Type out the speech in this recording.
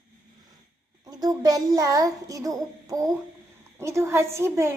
ಇದು ಬೆಲ್ಲ, ಇದು ಉಪ್ಪು, ಇದು ಹಸಿಬೇಳೆ.